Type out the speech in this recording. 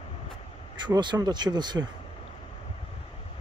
Čuo sam da će da se